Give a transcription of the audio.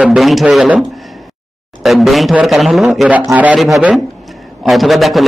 Bent হয়ে গেল। Bent হওয়ার কারণ হলো এরা আড়াআড়ি ভাবে অথবা দেখো।